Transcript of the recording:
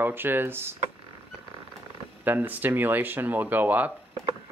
Approaches, then the stimulation will go up.